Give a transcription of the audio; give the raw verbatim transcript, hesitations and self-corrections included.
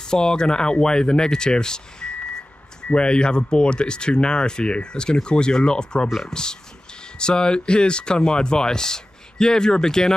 Far gonna outweigh the negatives where you have a board that is too narrow for you. It's gonna cause you a lot of problems. So here's kind of my advice. Yeah, if you're a beginner,